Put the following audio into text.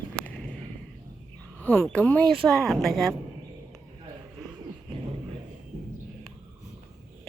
ผมก็ไม่ทราบนะครับ